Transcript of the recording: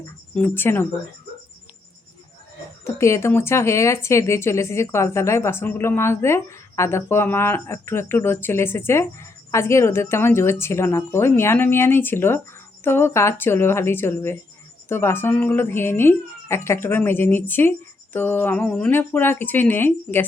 মুছে নেবো। তো পেয়ে তো মোছা হয়ে গেছে, দিয়ে চলে এসেছি কলতলায় বাসনগুলো মাজতে। আর দেখো আমার একটু একটু রোদ চলে এসেছে। আজকে রোদের তেমন জোর ছিল না, কই মিয়ানো মিয়ানেই ছিল, তো কাজ চলবে, ভালোই চলবে। তো বাসনগুলো ধুয়ে নিই, একটা একটা করে মেজে নিচ্ছি। তো আমার উনুনে পোড়া কিছুই নেই, গ্যাস।